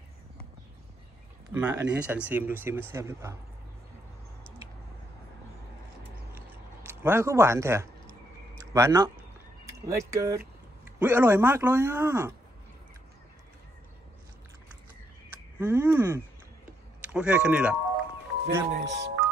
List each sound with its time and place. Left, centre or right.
1.5 s speech: centre
6.3 s a sound: centre
8.7 s speech: centre
15.6 s speech: centre
18.7 s speech: right